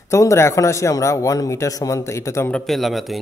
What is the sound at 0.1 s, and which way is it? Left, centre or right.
Speech, left.